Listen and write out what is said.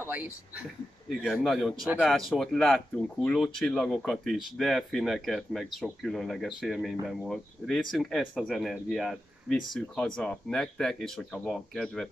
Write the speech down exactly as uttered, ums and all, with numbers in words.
Tavaly is. Igen, nagyon csodás volt, láttunk hullócsillagokat is, delfineket, meg sok különleges élményben volt részünk. Ezt az energiát visszük haza nektek, és hogyha van kedvetek,